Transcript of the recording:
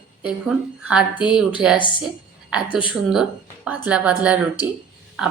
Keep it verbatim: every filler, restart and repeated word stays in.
দেখুন, হাত দিয়েই উঠে আসছে, এত সুন্দর পাতলা পাতলা রুটি।